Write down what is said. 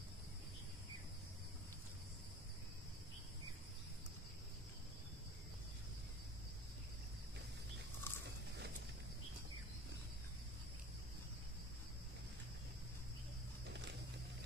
(no speech)